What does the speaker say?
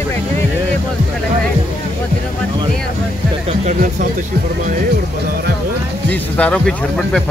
बैठे हुए, ये बहुत अच्छा लग रहा है, बहुत दिनों बाद मिले हैं और बहुत अच्छा लग रहा है। कर्नल साहब तशरीफ़ फरमा है और मज़ा आ रहा है बहुत। जी, सितारों की झुरमुट में।